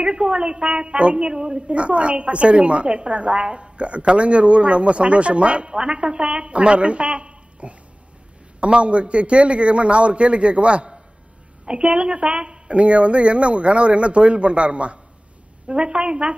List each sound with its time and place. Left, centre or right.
0.0 s a woman's voice: right